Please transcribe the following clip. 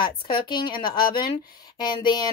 It's cooking in the oven, and then